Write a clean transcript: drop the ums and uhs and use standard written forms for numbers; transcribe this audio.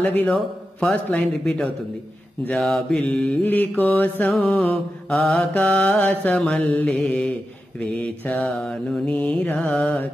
పల్లవిలో first line repeat అవుతుంది. జాబిల్లి కోసం ఆకాశమల్లే వేచాను నీరా.